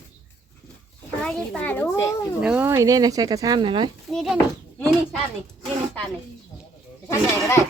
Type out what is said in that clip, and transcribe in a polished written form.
สวัสดีป่าลุง เลยได้นะใส่กระซ้ำหน่อยเลย นี่เด้อนี่ นี่นี่ชาตินี่นี่นี่ชาตินี่ชาติไหนก็ได้